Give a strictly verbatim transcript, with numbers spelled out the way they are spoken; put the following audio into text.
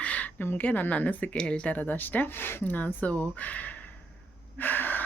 ನಿಮಗೆ ನನ್ನ ಅನಿಸಿಕೆ ಹೇಳ್ತಾ ಇರೋದು ಅಷ್ಟೇ. ಸೊ.